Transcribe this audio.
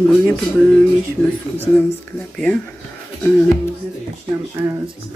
Ogólnie to byliśmy z kuzynem w sklepie. Ja kupiłam.